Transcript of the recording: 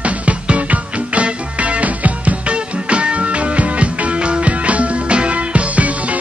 (no speech)